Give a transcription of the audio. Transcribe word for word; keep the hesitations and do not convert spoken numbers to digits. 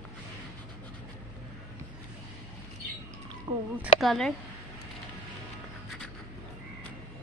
Gold color.